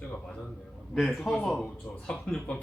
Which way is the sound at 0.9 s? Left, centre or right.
Centre.